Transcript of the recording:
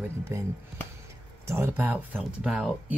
Already been thought about, felt about.